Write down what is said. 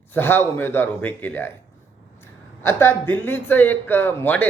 सहा उमेदवार उभे केले आहेत. आता दिल्लीचं एक मॉडेल.